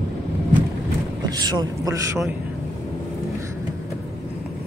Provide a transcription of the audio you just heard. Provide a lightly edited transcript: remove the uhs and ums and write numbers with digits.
Большой, большой.